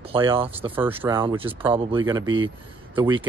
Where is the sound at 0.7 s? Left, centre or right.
Centre.